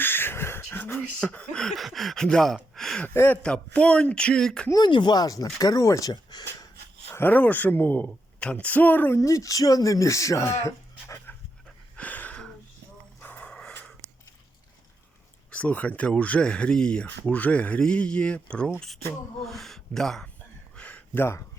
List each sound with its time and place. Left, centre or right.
0.0 s beatboxing: left
0.7 s a sound: left
1.2 s speech: centre
3.1 s speech: left
3.4 s speech: centre
4.9 s speech: left
7.1 s a woman's voice: left
9.1 s speech: left
11.9 s a sound: centre
15.5 s speech: centre
19.4 s speech: centre
20.7 s a sound: centre